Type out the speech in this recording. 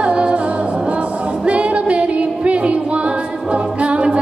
Little bitty pretty one, come and